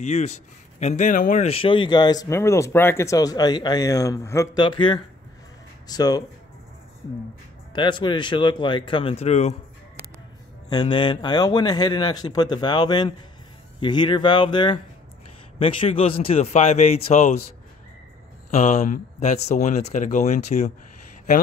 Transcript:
Use. And then I wanted to show you guys, remember those brackets I hooked up here? So that's what it should look like coming through. And then I went ahead and actually put the valve in, your heater valve there. Make sure it goes into the 5/8 hose. That's the one that's got to go into. And